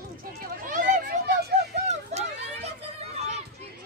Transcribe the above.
Çok yavaş.